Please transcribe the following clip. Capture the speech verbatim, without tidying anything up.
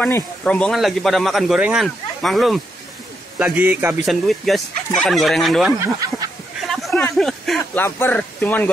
Nih, rombongan lagi pada makan gorengan. Maklum, lagi kehabisan duit guys, makan gorengan doang. Kelaparan. Lapar, cuman.